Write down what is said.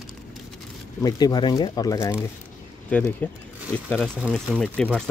मिट्टी भरेंगे और लगाएंगे। तो ये देखिए इस तरह से हम इसमें मिट्टी भर।